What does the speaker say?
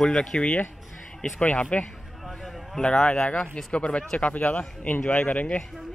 रखी हुई है, इसको यहाँ पे लगाया जाएगा, जिसके ऊपर बच्चे काफ़ी ज़्यादा इंजॉय करेंगे।